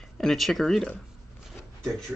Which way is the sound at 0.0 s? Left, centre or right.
Centre.